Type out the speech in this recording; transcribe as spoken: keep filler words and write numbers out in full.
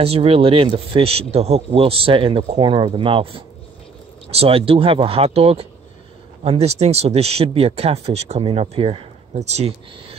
As you reel it in, the fish, the hook will set in the corner of the mouth. So I do have a hot dog on this thing, so this should be a catfish coming up here. Let's see.